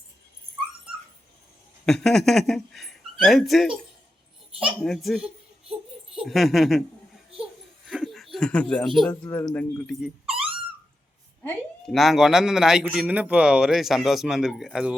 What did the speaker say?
ஆச்சு ஆச்சு. சந்தோஷமா இருந்தாங்க குட்டிக்கு. நான் கொண்டாந்து அந்த நாய்க்குட்டி இருந்துன்னு இப்போ ஒரே சந்தோஷமா இருந்திருக்கு அது.